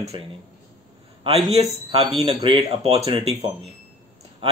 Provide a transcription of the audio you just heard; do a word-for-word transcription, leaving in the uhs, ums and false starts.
Training. I B S have been a great opportunity for me.